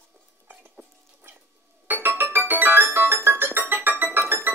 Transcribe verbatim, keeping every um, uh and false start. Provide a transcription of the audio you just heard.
(no speech)